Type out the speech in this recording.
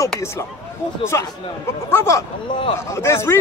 Be Islam. So, brother, there's